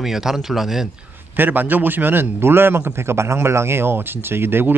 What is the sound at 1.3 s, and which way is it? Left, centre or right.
A man's voice, right.